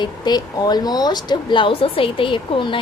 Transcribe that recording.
అయితే almost blouses అయితే ఎక్కువ ఉన్నాయి.